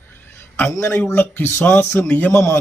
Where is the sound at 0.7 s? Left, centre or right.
Left.